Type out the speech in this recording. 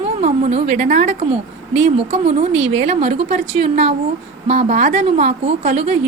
మమ్మును విడనాడకము. నీ ముఖమును నీవేళ మరుగుపరిచియున్నావు? మా బాధను మాకు కలుగ.